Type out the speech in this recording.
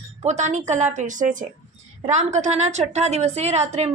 પોતાની કલા પીરસે છે. રામકથાના છઠ્ઠા દિવસે રાત્રે.